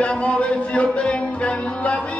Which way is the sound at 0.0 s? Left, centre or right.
Left.